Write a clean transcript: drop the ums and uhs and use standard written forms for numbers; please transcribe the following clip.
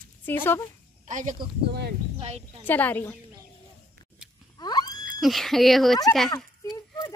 शीशों पे चला रही हूँ। ये हो चुका है।